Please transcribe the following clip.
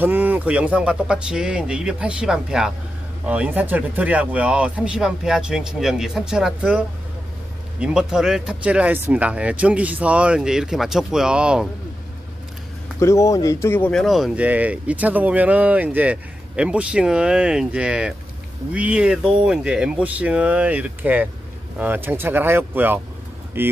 전 그 영상과 똑같이 이제 280A 인산철 배터리하고요, 30A 주행 충전기, 3000W 인버터를 탑재를 하였습니다. 예, 전기시설 이제 이렇게 마쳤고요. 그리고 이제 이쪽에 보면은 이제 이 차도 보면은 이제 엠보싱을 이제 위에도 이제 엠보싱을 이렇게 장착을 하였고요. 이